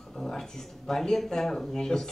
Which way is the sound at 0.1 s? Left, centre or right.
Centre.